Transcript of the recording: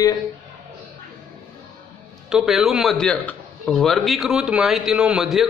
તો પહેલું મધ્યક, વર્ગીકૃત માહિતીનો મધ્યક.